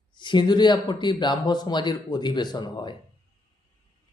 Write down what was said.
সিন্দুরিয়াপট্টি ব্রাহ্ম সমাজের অধিবেশন হয়।